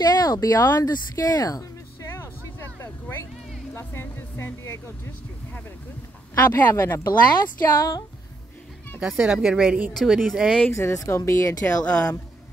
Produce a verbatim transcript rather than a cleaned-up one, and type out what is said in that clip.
Michelle, Beyond the Scale. Michelle, she's at the great Los Angeles San Diego district having a good time. I'm having a blast, y'all. Like I said, I'm getting ready to eat two of these eggs, and it's gonna be until um.